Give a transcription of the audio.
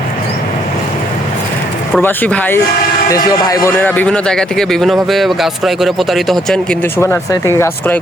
প্রবাসী ভাই, দেশীয় ভাই বোনেরা বিভিন্ন জায়গা থেকে বিভিন্নভাবে গাছ ক্রয় করে প্রতারিত হচ্ছেন, কিন্তু শুভা নার্সারি থেকে গাছ ক্রয়।